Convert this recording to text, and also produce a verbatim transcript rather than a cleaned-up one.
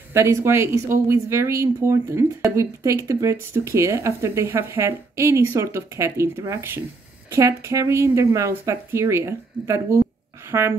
That is why it's always very important that we take the birds to care after they have had any sort of cat interaction. Cat carry in their mouths bacteria that will harm.